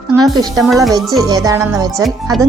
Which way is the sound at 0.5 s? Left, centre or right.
Centre.